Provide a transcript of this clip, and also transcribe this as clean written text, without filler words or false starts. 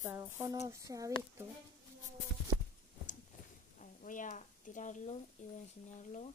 A lo mejor no se ha visto. A ver, voy a tirarlo y voy a enseñarlo.